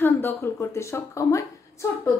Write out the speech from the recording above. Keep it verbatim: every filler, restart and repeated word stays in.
দখল করতে সক্ষম হয় ছোট্ট।